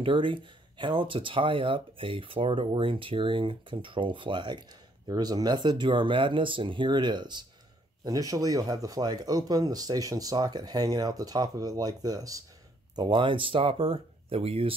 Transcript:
Dirty, how to tie up a Florida Orienteering control flag. There is a method to our madness, and here it is. Initially, you'll have the flag open, the station socket hanging out the top of it like this. The line stopper that we use.